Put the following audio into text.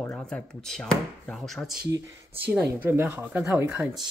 然后再补墙，然后刷漆。漆呢已经准备好，刚才我一看漆。